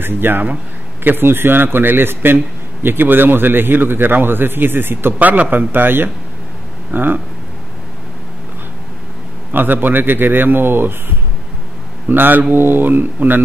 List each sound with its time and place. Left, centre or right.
0.0 s a man's voice: right
5.2 s speech: right
5.7 s a man's voice: right
9.5 s a man's voice: right
12.1 s speech: right